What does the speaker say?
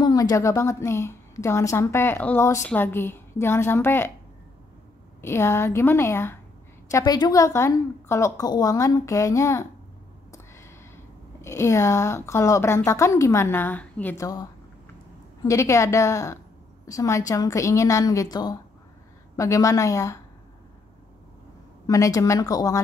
Ngejaga banget nih, jangan sampai loss lagi, jangan sampai ya gimana ya, capek juga kan kalau keuangan kayaknya ya kalau berantakan gimana gitu. Jadi kayak ada semacam keinginan gitu, bagaimana ya manajemen keuangan.